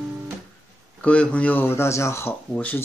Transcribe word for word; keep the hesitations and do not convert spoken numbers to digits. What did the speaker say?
各位朋友，大家好，我是。